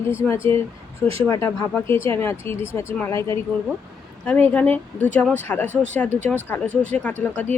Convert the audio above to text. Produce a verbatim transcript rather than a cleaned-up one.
ইলিশ মাছের সর্ষে বাটা ভাপা খেয়েছি, আমি আজকে ইলিশ মাছের মালাইকারি করব। আমি এখানে দু চামচ সাদা সর্ষে আর দু চামচ কালো সর্ষে কাঁচা লঙ্কা দিয়ে।